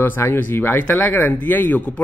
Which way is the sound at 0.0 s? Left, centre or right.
Left.